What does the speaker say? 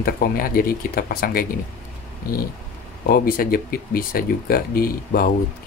Intercomnya, jadi kita pasang kayak gini. Ini, oh bisa jepit, bisa juga dibaut.